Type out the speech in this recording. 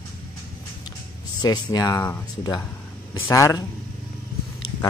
Size-nya sudah besar.